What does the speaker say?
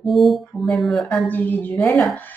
groupe ou même individuel.